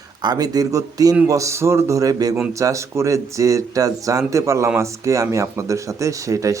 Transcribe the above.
আমি দীর্ঘ 3 বছর ধরে বেগুন চাষ করে যেটা জানতে পারলাম আজকে আমি আপনাদের সাথে সেটাই।